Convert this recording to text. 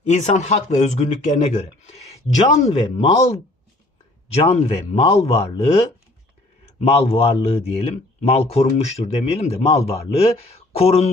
İnsan hak ve özgürlüklerine göre can ve mal varlığı diyelim, mal korunmuştur demeyelim de mal varlığı korunmuştur.